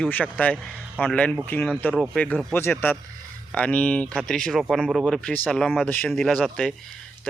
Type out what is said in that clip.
घेऊ शकताय. ऑनलाईन बुकिंगनंतर रोपे घरपोच येतात आणि खात्रीशीर रोपांबरोबर फ्री सल्ला मार्गदर्शन दिला जातं आहे. तर.